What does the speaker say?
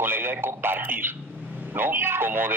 Con la idea de compartir, ¿no? Como de